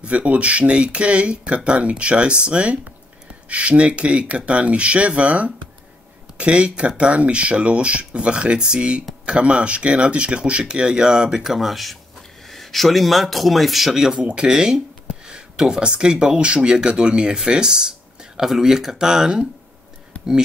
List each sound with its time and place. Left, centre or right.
0.0 s speech: right; by 19.3 s centre